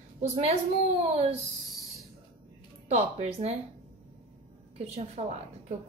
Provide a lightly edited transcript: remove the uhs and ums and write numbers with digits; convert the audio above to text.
Os mesmos toppers, né? Que eu tinha falado, que eu